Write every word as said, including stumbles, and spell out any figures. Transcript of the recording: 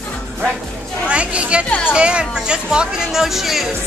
Frankie gets a ten for just walking in those shoes.